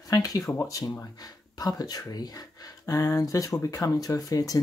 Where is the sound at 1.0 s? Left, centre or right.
Left.